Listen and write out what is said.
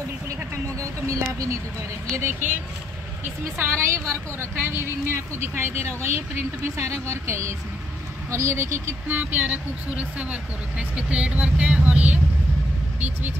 बिल्कुल ही ख़त्म हो गया, वो तो मिला भी नहीं दोबारा। ये देखिए इसमें सारा ये वर्क हो रखा है, वीविंग में आपको दिखाई दे रहा होगा, ये प्रिंट में सारा वर्क है ये इसमें। और ये देखिए कितना प्यारा खूबसूरत सा वर्क हो रखा है, इस पर थ्रेड वर्क है और ये बीच बीच।